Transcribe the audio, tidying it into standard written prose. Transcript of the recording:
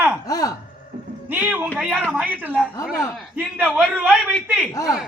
நீ உன் கையால வாங்கிட்டல, இந்த ஒரு ரூபாய் வைத்து.